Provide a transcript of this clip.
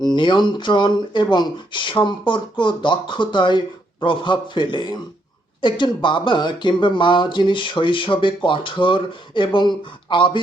নিয়ন্ত্রণ এবং সম্পর্ক দক্ষতায় প্রভাব ফেলে। একজন বাবা কিংবা মা যিনি শৈশবে কঠোর এবং